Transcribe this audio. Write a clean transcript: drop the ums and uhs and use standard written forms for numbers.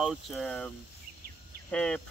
Hair.